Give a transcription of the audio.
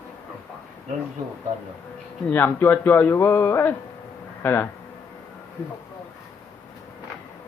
แล้วสู้กันเหรอ ยำจั่วๆ อยู่เว้ย นั่นน่ะ